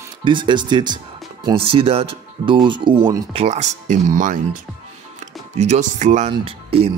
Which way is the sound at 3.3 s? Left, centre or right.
Right.